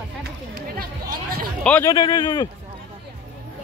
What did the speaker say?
Oh, jo.